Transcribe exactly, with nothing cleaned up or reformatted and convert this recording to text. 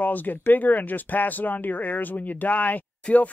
Get bigger and just pass it on to your heirs when you die. Feel